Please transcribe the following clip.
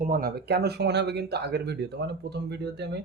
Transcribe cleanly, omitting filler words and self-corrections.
সমান হবে। কেন সমান হবে কিন্তু আগের ভিডিওতে, মানে প্রথম ভিডিওতে আমি